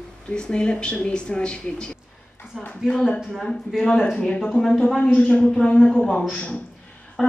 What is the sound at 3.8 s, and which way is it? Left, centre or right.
Speech, centre.